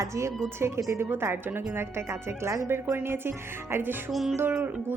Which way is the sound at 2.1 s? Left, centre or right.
Right.